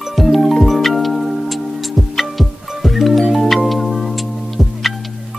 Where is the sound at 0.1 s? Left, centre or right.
Centre.